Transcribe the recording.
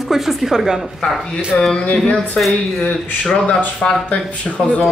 I wszystkich organów. Tak, i mniej więcej środa, czwartek przychodzą.